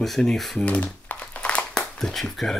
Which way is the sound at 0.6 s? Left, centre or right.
Left.